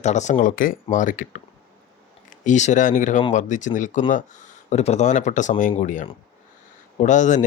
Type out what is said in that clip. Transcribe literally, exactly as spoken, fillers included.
തടസ്സങ്ങളൊക്കെ മാറിക്കിട്ടും. ഈശ്വരാനുഗ്രഹം വർദ്ധിച്ച് നിൽക്കുന്ന ഒരു പ്രധാനപ്പെട്ട സമയം കൂടിയാണ്. കൂടാതെ തന്നെ.